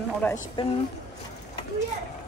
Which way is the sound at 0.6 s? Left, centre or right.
Centre.